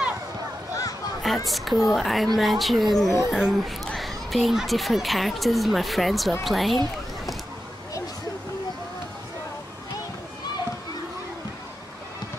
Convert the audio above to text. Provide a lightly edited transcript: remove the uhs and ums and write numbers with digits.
At school, I imagine being different characters my friends were playing.